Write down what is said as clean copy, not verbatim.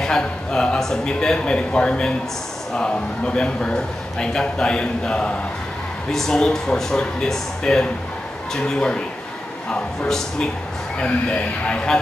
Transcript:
Had submitted my requirements November. I got dayon the result for shortlisted January, first week, and then I had